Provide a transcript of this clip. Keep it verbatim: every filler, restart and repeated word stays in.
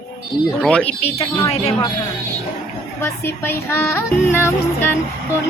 อู้ร้อย อีปีจักหน่อยได้บ่ค่ะ ว่าสิไปหานำกันคน